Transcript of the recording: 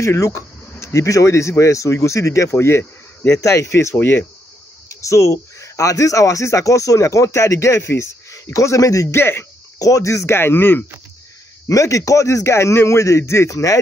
If you look the picture wey dey see for here, so you go see the girl for here. They tie face for here. So as this our sister called Sonia come tie the girl face, e come say make the girl call this guy name. Make e call this guy name wey dey date. Na.